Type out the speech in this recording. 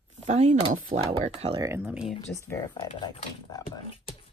Final flower color, and let me just verify that I cleaned that one.